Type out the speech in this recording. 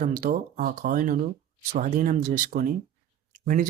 ఆ కాయిన్ను స్వాధీనం చేసుకొని.